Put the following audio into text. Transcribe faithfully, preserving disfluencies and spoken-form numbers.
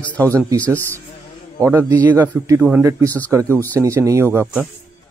Thousand pieces. Order दीजिएगा fifty two hundred pieces करके, उससे नीचे नहीं होगा आपका।